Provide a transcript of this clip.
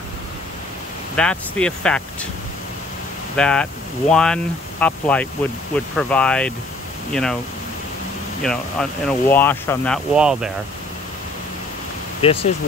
That's the effect that one uplight would provide, you know, in a wash on that wall there. This is